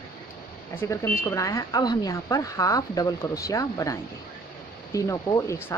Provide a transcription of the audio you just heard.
ऐसे करके हम इसको बनाया है। अब हम यहाँ पर half double crochet बनाएंगे, तीनों को एक साथ।